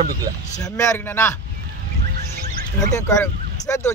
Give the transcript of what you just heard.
ஆரம்பிக்கல. செம்மையாக இருக்குண்ணா. எல்லாத்தையும் சேர்த்து.